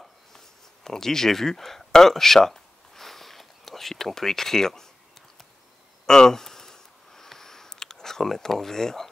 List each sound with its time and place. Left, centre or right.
0.8 s speech: centre
6.0 s speech: centre
6.4 s sniff: centre